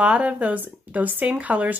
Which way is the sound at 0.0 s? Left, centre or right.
Right.